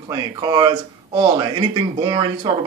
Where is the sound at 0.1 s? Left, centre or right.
Centre.